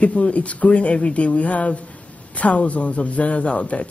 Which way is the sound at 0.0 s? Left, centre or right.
Left.